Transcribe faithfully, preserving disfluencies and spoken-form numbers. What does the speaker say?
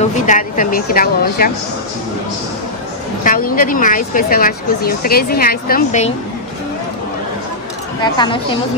Novidade também aqui da loja. Tá linda demais com esse elásticozinho, treze reais também. Pra cá nós temos